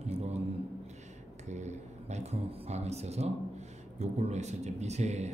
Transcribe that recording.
이런 그 마이크로 바가 있어서 요걸로 해서 이제 미세.